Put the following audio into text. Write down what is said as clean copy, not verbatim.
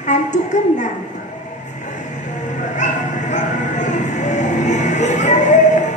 And took a nap.